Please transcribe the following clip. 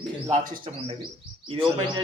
Lock system ఉండేది. ఇది open.